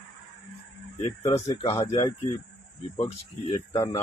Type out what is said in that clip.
एक तरह से कहा जाए कि विपक्ष की एकता ना।